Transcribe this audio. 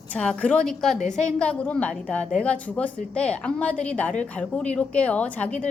자, 그러니까 내 생각으론 말이다. 내가 죽었을 때 악마들이 나를 갈고리로 꿰어 자기들